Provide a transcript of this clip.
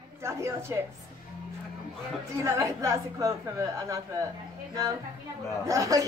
Daddy or chips? Do you know that's a quote from an advert? No? No. No.